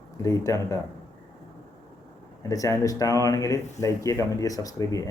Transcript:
Great ആണ് കേട്ടോ. എന്റെ ചാനൽ ഇഷ്ടമാണെങ്കിൽ ലൈക്ക് ചെയ്യുക, കമൻറ്റ് ചെയ്യുക, സബ്സ്ക്രൈബ് ചെയ്യുക.